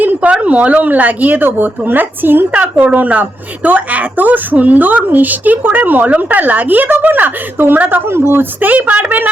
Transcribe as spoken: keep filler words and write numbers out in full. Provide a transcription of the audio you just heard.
পর মলম লাগিয়ে দেবো, তোমরা চিন্তা করো না। তো এত সুন্দর মিষ্টি করে মলমটা লাগিয়ে দেবো না, তোমরা তখন বুঝতেই পারবে না।